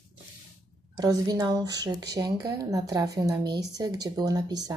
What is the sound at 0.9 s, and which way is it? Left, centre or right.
Speech, centre.